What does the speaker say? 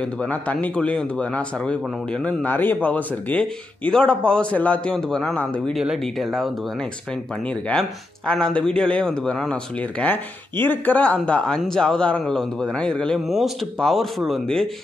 வந்து பார்த்தீங்கன்னா தண்ணிக்குள்ளேயும் வந்து பார்த்தீங்கன்னா சர்வை பண்ண முடியும்னு நிறைய பவர்ஸ் இருக்குது. இதோட பவர்ஸ் எல்லாத்தையும் வந்து பார்த்தீங்கன்னா நான் அந்த வீடியோவில் டீட்டெயில்டாக வந்து பார்த்தீங்கன்னா எக்ஸ்பிளைன் பண்ணியிருக்கேன். அண்ட் அந்த வீடியோலேயே வந்து பார்த்தீங்கன்னா நான் சொல்லியிருக்கேன், இருக்கிற அந்த 5 அவதாரங்களில் வந்து பார்த்தீங்கன்னா இருக்கிற மோஸ்ட் பவர்ஃபுல் வந்து